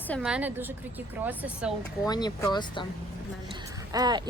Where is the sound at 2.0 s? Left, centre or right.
Centre.